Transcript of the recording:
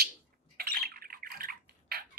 (no speech)